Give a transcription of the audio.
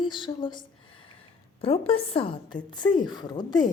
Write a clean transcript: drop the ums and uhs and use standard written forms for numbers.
Залишилось прописати цифру 9.